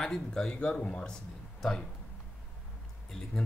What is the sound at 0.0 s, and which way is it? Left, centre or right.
Speech, centre.